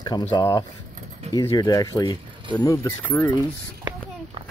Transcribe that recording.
Comes off. Easier to actually remove the screws.